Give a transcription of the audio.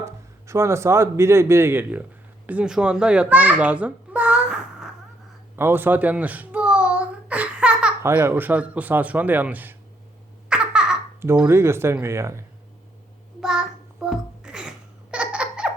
Şu anda saat 1'e geliyor. Bizim şu anda yatmamız lazım. Bak. Ama o saat yanlış. Bu. Hayır, o saat şu anda yanlış. Doğruyu göstermiyor yani. Bak bak.